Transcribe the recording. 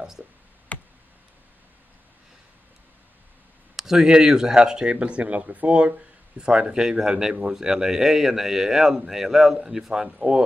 So here you use a hash table similar as before. You find, okay, we have neighborhoods LAA and AAL and ALL, and you find all